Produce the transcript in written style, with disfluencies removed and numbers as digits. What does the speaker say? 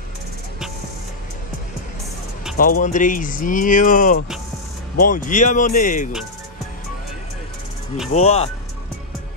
Ó o Andreizinho. Bom dia, meu nego. De boa?